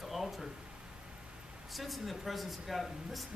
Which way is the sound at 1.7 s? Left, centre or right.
Centre.